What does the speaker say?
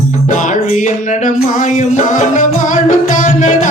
வாழ்வு என்னட மாயமான வாழ்வு தானடா.